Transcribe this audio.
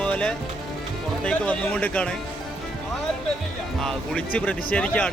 പോലെ പുറത്തേക്ക് വന്നുകൊണ്ടിരിക്കുകയാണ്. കുളിച്ച് പ്രതിഷേധിക്കുകയാണ്.